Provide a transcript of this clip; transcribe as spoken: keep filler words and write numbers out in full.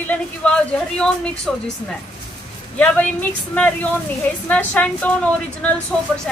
Linen की वाह जो है रियोन मिक्स हो जिसमें, या भाई मिक्स में रियोन नहीं है इसमें, शेंटोन ओरिजिनल सौ परसेंट।